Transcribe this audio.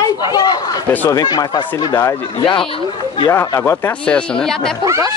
A pessoa vem com mais facilidade. E agora tem acesso, né? E até por gostar.